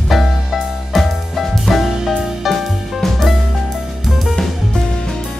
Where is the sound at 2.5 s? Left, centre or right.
Centre.